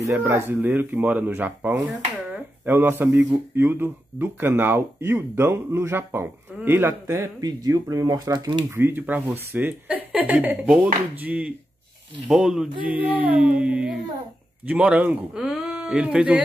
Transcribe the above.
Ele é brasileiro que mora no Japão. É o nosso amigo Hildo, do canal Hildão no Japão. Ele até pediu para me mostrar aqui um vídeo para você de bolo de morango. Ele fez um